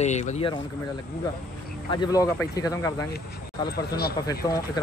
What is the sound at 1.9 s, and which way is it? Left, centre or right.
Speech, centre.